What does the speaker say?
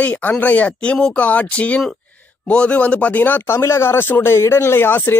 அன்றைய திமுக ஆட்சியின் போது வந்து பார்த்தீங்கன்னா தமிழக அரசினுடைய இடைநிலை ஆசிரியர்.